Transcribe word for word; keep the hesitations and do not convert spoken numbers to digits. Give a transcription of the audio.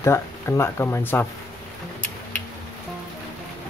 Tidak kena ke main shaft.